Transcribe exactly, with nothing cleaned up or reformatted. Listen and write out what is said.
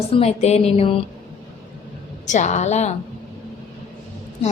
అయితే నేను చాలా.